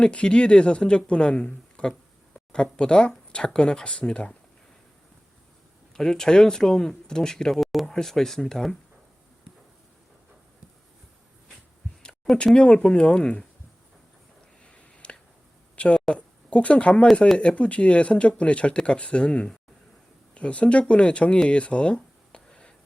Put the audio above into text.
길이에 대해서 선적분한 값보다 작거나 같습니다. 아주 자연스러운 부등식이라고 할 수가 있습니다. 그럼 증명을 보면, 자, 곡선 감마에서의 FG의 선적분의 절대값은 선적분의 정의에 의해서